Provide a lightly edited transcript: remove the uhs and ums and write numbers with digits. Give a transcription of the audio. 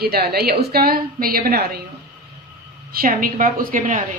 की दाल है, ये उसका मैं ये बना रही हूँ, शामी कबाब उसके बना रही हूँ।